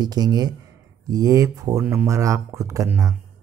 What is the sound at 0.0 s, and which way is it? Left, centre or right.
Speech, centre.